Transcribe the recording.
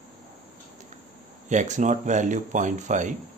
X naught value 0.5.